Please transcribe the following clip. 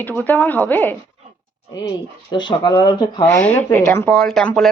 এটুকুতে আমার হবে। এই তো সকালবেলা উঠে খাওয়া হয়ে গেছে। টেম্পলের।